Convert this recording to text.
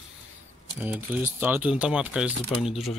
To jest, ale ta matka jest zupełnie dużo